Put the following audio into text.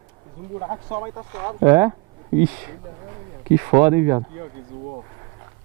Fiz um buraco só, mas tá suave. É? Ixi. Que foda, hein, viado. Aqui, ó, que zoou.